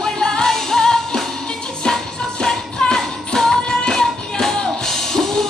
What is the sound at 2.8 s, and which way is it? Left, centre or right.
Music, centre.